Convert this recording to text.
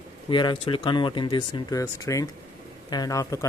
We are actually converting this into a string, and after